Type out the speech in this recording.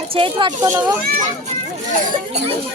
చేతి పట్టుకో నువ్వు.